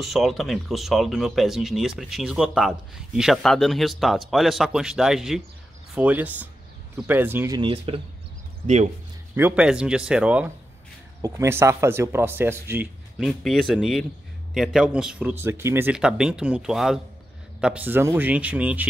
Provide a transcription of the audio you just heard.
Solo também, porque o solo do meu pezinho de nêspera tinha esgotado e já tá dando resultados. Olha só a quantidade de folhas que o pezinho de nêspera deu. Meu pezinho de acerola, vou começar a fazer o processo de limpeza nele. Tem até alguns frutos aqui, mas ele tá bem tumultuado. Tá precisando urgentemente.